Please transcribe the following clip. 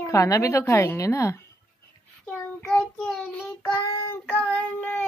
खाना भी तो खाएंगे ना।